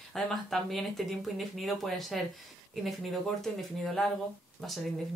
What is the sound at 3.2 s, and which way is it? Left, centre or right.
A woman's voice, centre.